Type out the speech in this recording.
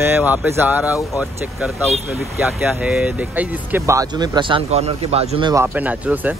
मैं वहाँ पे जा रहा हूँ और चेक करता हूँ उसमें भी क्या क्या है। देखा इसके बाजू में, प्रशांत कॉर्नर के बाजू में वहाँ पे नेचुरल्स है।